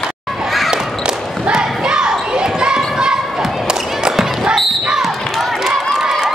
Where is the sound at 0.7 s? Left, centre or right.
Centre.